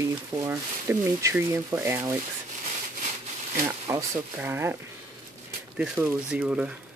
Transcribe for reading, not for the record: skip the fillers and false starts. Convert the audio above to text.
For Dimitri and for Alex. And I also got this little 0 to